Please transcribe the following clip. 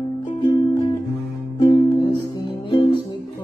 As he makes me.